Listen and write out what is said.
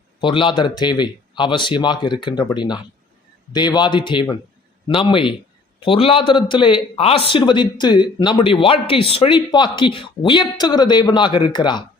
பொருளாதார தேவை அவசியமாக இருக்கின்றபடினால் தேவாதி தேவன் நம்மை பொருளாதாரத்திலே ஆசீர்வதித்து நம்முடைய வாழ்க்கை செழிப்பாக்கி உயர்த்துகிற தேவனாக இருக்கிறார்.